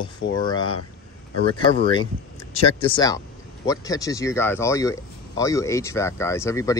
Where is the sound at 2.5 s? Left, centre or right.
Centre.